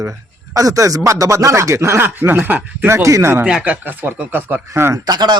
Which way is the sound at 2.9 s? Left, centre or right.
Right.